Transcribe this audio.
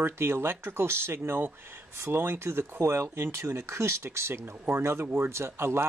The electrical signal flowing through the coil into an acoustic signal, or in other words, a